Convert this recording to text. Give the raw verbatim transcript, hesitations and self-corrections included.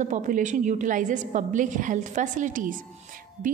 The population utilizes public health facilities. B.